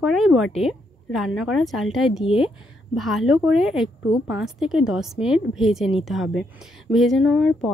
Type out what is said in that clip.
করাই বটে, রান্না করা চালটা দিয়ে ভালো করে একটু 5 থেকে 10 মিনিট ভেজে নিতে হবে। ভেজে নেওয়ার পর।